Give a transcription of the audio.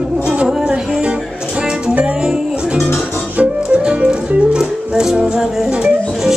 What a hit with me. But your love is.